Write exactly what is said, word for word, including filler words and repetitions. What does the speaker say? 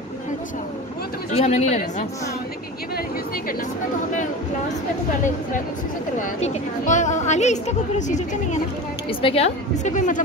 अच्छा। ये हमने नहीं लेना ना। लेकिन ये वाला यूज़ नहीं करना। इसमें तो हमें क्लास में तो पहले उसी से करवाया। ठीक है। और आलिया, इसका कोई प्रोसीजर तो नहीं है ना? इसमें क्या? इसका कोई मतलब?